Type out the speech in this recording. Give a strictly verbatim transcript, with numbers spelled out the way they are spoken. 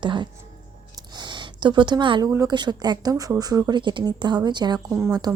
হয়। তো প্রথমে আলুগুলোকে একদম সরু সরু করে কেটে নিতে হবে, যেরকম মতো।